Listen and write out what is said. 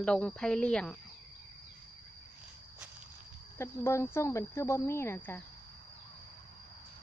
ดงไผ่เลี้ยง แต่เบิ่งทรงเป็นคือบ่มีนะจ๊ะ